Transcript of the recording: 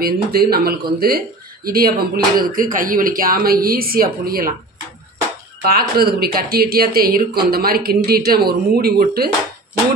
வெந்து நம்மளுக்கு வந்து இடியாப்பம் புளியறதுக்கு கை வலிக்காமல் ஈஸியாக புளியலாம். பார்க்குறதுக்கு இப்படி கட்டி கட்டியாகத்தே இருக்கும். இந்த மாதிரி கிண்டிட்டு நம்ம ஒரு மூடி போட்டு மூடி.